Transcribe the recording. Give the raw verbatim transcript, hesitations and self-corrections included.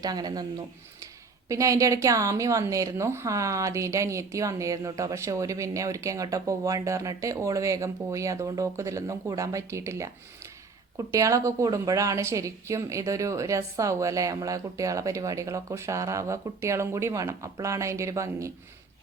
അങ്ങനെ നിന്നു. പിന്നെ അതിന്റെ ഇടയ്ക്ക് ആമി വന്നിരുന്നു, ആദീന്റെ അനിയത്തി വന്നിരുന്നു കേട്ടോ. പക്ഷെ ഓര് പിന്നെ അവർക്ക് എങ്ങോട്ടോ പോവാണ്ട് പറഞ്ഞിട്ട് ഓള് വേഗം പോയി. അതുകൊണ്ട് ഓക്ക് ഇതിലൊന്നും കൂടാൻ പറ്റിയിട്ടില്ല. കുട്ടികളൊക്കെ കൂടുമ്പോഴാണ് ശരിക്കും ഇതൊരു രസമാവുക അല്ലേ? നമ്മളെ കുട്ടികളെ പരിപാടികളൊക്കെ ഉഷാറാവുക. കുട്ടികളും കൂടി വേണം, അപ്പോഴാണ് അതിന്റെ ഒരു ഭംഗി.